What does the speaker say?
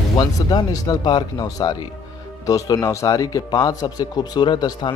Vansda national park Navsari. दोस्तों, नवसारी के 5 सबसे खूबसूरत स्थानों।